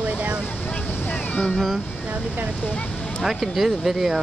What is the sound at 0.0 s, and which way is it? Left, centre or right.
Vehicle, right.